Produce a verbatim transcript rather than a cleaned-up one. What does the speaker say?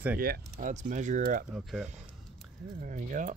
Think. Yeah, let's measure her up. Okay. There we go.